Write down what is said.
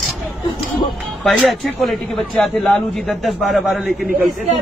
पहले अच्छे क्वालिटी के बच्चे आते, लालू जी 10-10 12-12 लेके निकलते थे।